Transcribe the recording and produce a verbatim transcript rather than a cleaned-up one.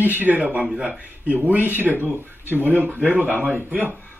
오이시레라고 합니다. 이 오이시레도 지금 원형 그대로 남아 있고요.